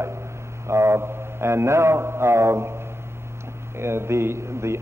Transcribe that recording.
And now the